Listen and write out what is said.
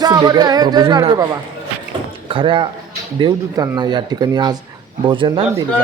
Beggar प्रभूजींना, खऱ्या देवदूतांना या ठिकाणी आज भोजनदान दिले.